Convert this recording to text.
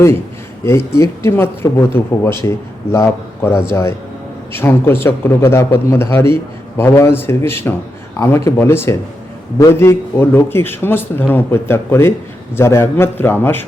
এই একটি মাত্র ব্রত উপবাসে লাভ করা যায়। শঙ্খচক্র গদা পদ্মধারী ভগবান শ্রীকৃষ্ণ আমাকে বলেছেন, বৈদিক ও লৌকিক সমস্ত ধর্ম পরিত্যাগ করে যারা একমাত্র আমার